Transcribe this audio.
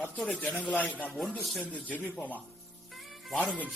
கர்த்தருடைய ஜனங்களாய் நாம் ஒன்று சேர்ந்து ஜெபிப்போமா? வாருங்கள்.